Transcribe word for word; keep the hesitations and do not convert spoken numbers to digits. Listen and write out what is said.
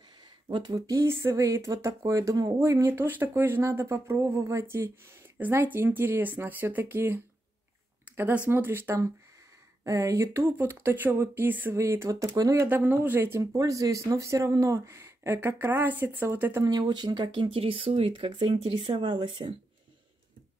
Вот выписывает вот такое. Думаю, ой, мне тоже такое же надо попробовать. И, знаете, интересно, все-таки, когда смотришь там YouTube, вот кто что выписывает, вот такой. Ну, я давно уже этим пользуюсь, но все равно, как красится, вот это меня очень как интересует, как заинтересовалась.